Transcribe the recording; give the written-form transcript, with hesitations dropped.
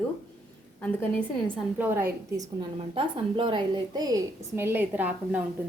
అందుకనేసి నేను sunflower oil తీసుకున్నాను అనమాట. సన్ఫ్లవర్ ఆయిల్ అయితే స్మెల్ అయితే రాకుండా ఉంటుంది.